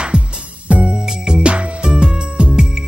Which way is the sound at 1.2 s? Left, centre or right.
Right.